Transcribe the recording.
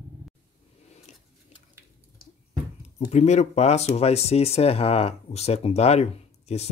O primeiro passo vai ser serrar o secundário, que